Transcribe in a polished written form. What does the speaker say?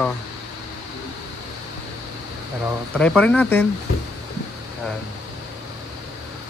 Pero try pa rin natin. Yan.